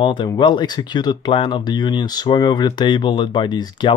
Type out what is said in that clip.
And well-executed plan of the Union swung over the table, led by these gallant